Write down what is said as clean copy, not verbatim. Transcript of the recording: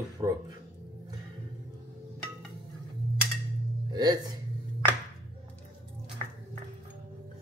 Propriu. Vedeți?